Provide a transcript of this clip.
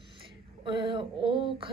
O